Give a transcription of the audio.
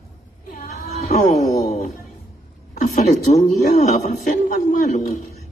Oh, a faletogi ia, faafefea ona manumalo.